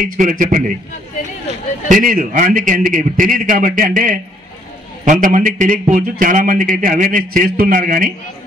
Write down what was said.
చేయించుకోలేదు చెప్పండి? తెలీదు. అందుకే ఇప్పుడు తెలియదు కాబట్టి, అంటే కొంతమందికి తెలియకపోవచ్చు, చాలా మందికి అయితే అవేర్నెస్ చేస్తున్నారు. కానీ